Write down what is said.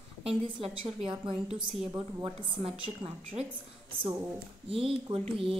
In this lecture we are going to see about what is symmetric matrix. So A equal to A.